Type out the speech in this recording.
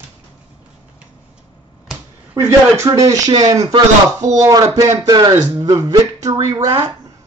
We've got a tradition for the Florida Panthers, the Victory Rat.